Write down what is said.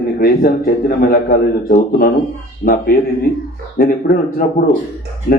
నేను ఇక్కడ వేసాను, చైతన్య మహిళా కాలేజీలో చదువుతున్నాను, నా పేరు ఇది. నేను ఎప్పుడైనా వచ్చినప్పుడు నేను